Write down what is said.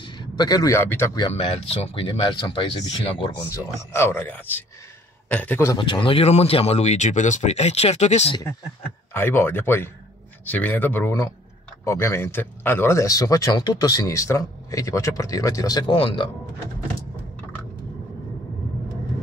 Perché lui abita qui a Melzo, quindi Melzo è un paese vicino a Gorgonzola. Sì. Allora ragazzi, che cosa facciamo? Non glielo montiamo a Luigi il pedal sprint? Certo che sì. Hai voglia, poi se viene da Bruno, ovviamente. Allora adesso facciamo tutto a sinistra e ti faccio partire, metti la seconda.